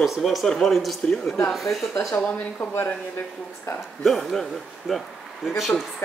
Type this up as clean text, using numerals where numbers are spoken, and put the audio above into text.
Sarmale industriale. Da, păi tot așa, oamenii coboară în ele cu scara. Da. Deci, tot.